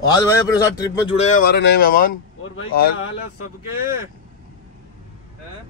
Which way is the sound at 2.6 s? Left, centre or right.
Left.